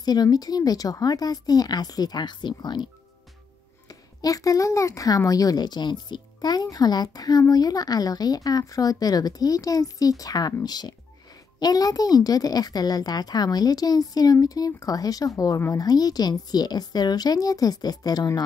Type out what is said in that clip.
رو می‌تونیم به 4 دسته اصلی تقسیم کنیم. اختلال در تمایل جنسی. در این حالت تمایل و علاقه افراد به رابطه جنسی کم می‌شه. علت ایجاد اختلال در تمایل جنسی رو می‌تونیم کاهش هورمون‌های جنسی استروژن یا تستوسترون.